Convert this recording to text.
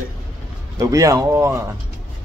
လုပ်ပေးရအောင်။